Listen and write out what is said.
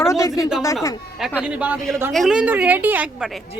বড়দের কিন্তু দেখেন। একটা জিনিস বানাতে গেলে ধরেন এগুলো কিন্তু রেডি একবারে। জি।